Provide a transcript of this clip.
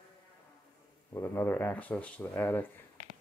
with another access to the attic.